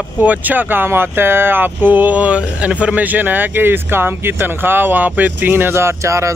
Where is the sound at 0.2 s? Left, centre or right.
Right.